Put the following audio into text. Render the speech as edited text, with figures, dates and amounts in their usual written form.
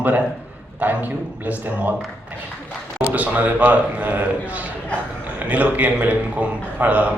நம்புகிறேன். Thank you, bless them all. கூப்பிட்டு சொன்னதுப்பா, இந்த நிலவுக்கு என் மேல் எனக்கும்.